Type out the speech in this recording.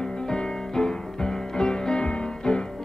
(no speech)